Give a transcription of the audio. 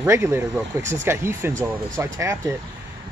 Regulator real quick, because it's got heat fins all over it. So I tapped it.